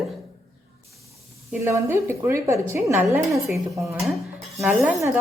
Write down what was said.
இதில் வந்து இப்படி குழி பறித்து நல்லெண்ணெய் சேர்த்துக்கோங்க. நல்லெண்ணெய் தான்.